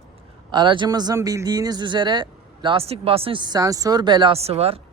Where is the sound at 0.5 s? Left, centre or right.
Centre.